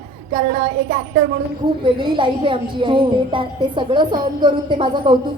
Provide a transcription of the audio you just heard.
कारण एक ॲक्टर म्हणून खूप वेगळी लाईफ आहे आमची आणि ते सगळं सहन करून ते माझं कौतुक.